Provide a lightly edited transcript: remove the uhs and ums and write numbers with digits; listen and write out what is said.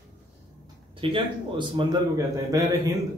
ठीक है, उस समंदर को कहते हैं। बहर हिंद।